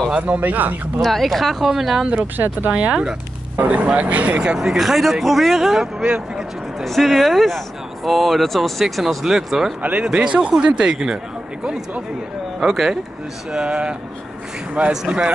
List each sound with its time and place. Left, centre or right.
0.4 s speech: right
1.0 s speech: centre
2.3 s speech: right
2.7 s speech: right
3.5 s speech: right
4.6 s speech: centre
9.8 s speech: right
12.5 s speech: centre
13.5 s speech: centre
15.0 s speech: right